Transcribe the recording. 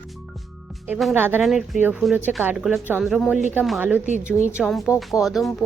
এবং রাধারানীর প্রিয় ফুল হচ্ছে কাঠগোলাপ, চন্দ্রমল্লিকা, মালতী, জুঁই, চম্পক, কদম।